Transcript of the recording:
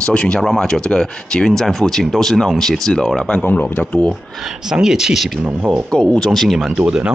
搜寻一下 Rama 9这个捷运站附近，都是那种写字楼啦、办公楼比较多，商业气息比较浓厚，购物中心也蛮多的。然后。